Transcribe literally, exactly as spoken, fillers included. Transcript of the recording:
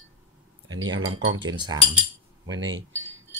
อันนี้เอาลำกล้อง Gen สาม ไว้ใน